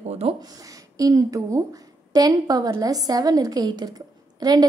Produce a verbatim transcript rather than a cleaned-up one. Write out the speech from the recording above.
போதும். Into ten பவரில் seven இருக்குது, எயிட் இருக்குது, ரெண்டு.